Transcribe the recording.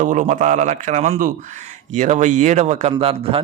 మతాల లక్షణమందు 27వ కందార్థాన్ని.